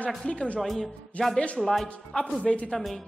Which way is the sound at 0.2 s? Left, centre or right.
Centre.